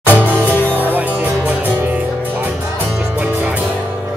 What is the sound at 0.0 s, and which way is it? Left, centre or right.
Music, right.